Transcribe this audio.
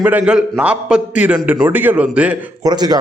நிமிடங்கள் 42 நொடிகள் வந்து குறைச்சிருக்காங்க.